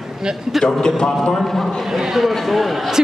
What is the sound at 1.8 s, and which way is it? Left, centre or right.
A man's voice, centre.